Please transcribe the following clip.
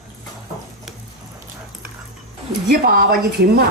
你爸爸，你听嘛。